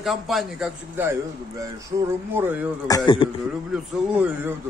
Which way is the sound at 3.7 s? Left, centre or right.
Centre.